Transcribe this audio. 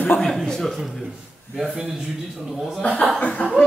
Wer findet Judith und Rosa?